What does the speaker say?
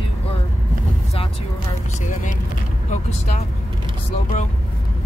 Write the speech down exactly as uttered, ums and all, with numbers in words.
Or Xatu, or however you say that name. Pokestop, Slowbro.